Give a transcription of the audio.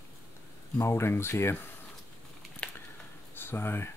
moldings here. So